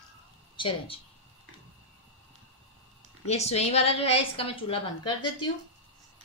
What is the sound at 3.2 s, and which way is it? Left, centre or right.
A woman's voice, centre.